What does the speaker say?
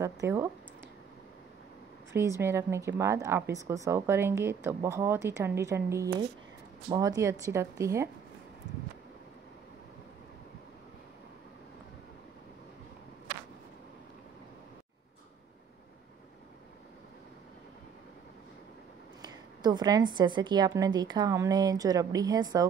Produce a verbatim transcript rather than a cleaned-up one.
सकते हो। फ्रीज में रखने के बाद आप इसको सर्व करेंगे तो बहुत ही ठंडी ठंडी ये बहुत ही अच्छी लगती है। तो फ्रेंड्स, जैसे कि आपने देखा हमने जो रबड़ी है सर्व।